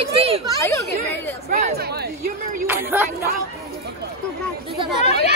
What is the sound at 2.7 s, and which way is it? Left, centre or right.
Speech, centre.